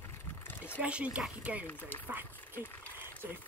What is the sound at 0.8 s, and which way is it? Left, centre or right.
Speech, right.